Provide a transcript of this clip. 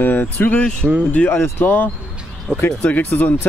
Zürich und die, alles klar. Okay. Kriegst du so einen